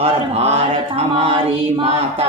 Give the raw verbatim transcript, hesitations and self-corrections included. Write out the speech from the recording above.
और भारत हमारी माता।